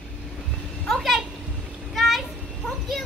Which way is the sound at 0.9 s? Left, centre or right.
Centre.